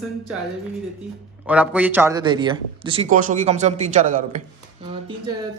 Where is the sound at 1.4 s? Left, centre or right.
Centre.